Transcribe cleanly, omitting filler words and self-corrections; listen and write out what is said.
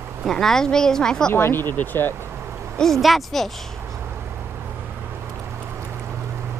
No, not as big as my foot one. I needed to check. This is Dad's fish.